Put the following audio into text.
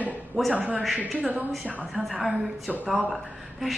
我想说的是，这个东西好像才29刀吧，但是。